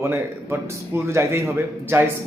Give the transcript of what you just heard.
মানে but school যাইতেই হবে, যাই।